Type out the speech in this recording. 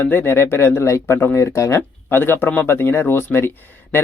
வந்து நிறைய பேர் வந்து லைக் பண்ணுறவங்க இருக்காங்க. அதுக்கப்புறமா பார்த்தீங்கன்னா ரோஸ்மெரி.